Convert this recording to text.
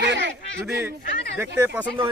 যদি দেখতে পছন্দ।